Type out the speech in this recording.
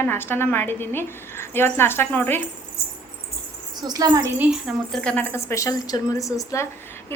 ನಾಷ್ಟಾನ ಮಾಡಿದ್ದೀನಿ. ಇವತ್ತು ನಾಷ್ಟಕ್ಕೆ ನೋಡ್ರಿ, ಸೂಸ್ಲ ಮಾಡೀನಿ. ನಮ್ಮ ಉತ್ತರ ಕರ್ನಾಟಕ ಸ್ಪೆಷಲ್ ಚುರ್ಮುರಿ ಸೂಸ್ಲ.